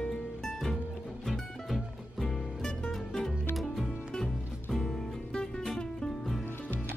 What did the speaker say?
(no speech)